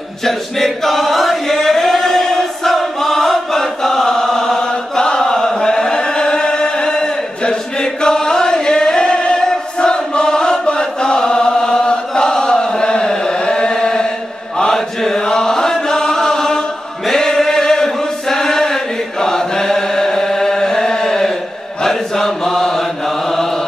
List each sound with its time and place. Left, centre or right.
0.2 s chant: centre
21.8 s mantra: centre